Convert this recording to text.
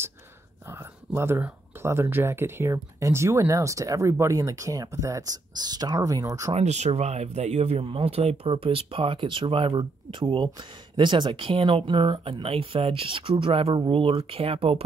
Leather pleather jacket here. And you announce to everybody in the camp that's starving or trying to survive that you have your multi-purpose pocket survivor tool. This has a can opener, a knife edge, screwdriver, ruler, cap opener.